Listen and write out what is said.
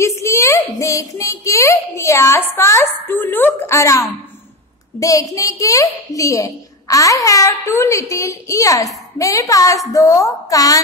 इसलिए? देखने के लिए। आसपास, to look around, देखने के लिए। I have two little ears, मेरे पास दो कान।